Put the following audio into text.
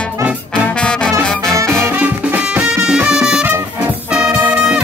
(no speech)